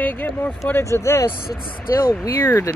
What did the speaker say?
Get more footage of this. It's still weird.